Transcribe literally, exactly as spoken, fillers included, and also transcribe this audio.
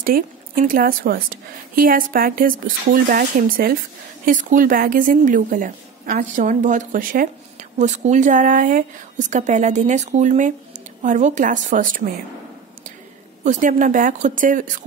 Day in class first. He has packed his school bag himself. His school bag is in blue color. आज John बहुत खुश है, वो school जा रहा है, उसका पहला दिन है स्कूल में और वो क्लास फर्स्ट में है। उसने अपना बैग खुद से स्कूल।